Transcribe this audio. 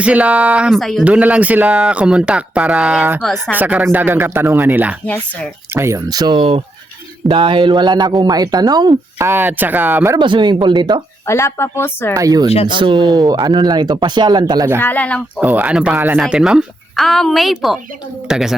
Sila, doon na lang sila kumontak para Yes po, sa karagdagang katanungan nila. Yes, sir. Ayun. So, dahil wala na akong maitanong at saka meron ba swimming pool dito? Wala pa po, sir. Ayun. So, ano lang ito? Pasyalan talaga. Sala lang po. Oh, anong pangalan natin, ma'am? May po. Taga saan?